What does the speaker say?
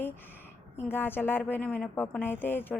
ఇంకా చల్లారిపోయిన మినపప్పునైతే.